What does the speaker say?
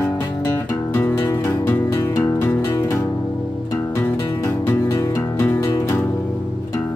(no speech)